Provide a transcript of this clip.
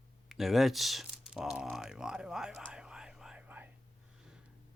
Evet. Vay vay vay vay vay vay vay.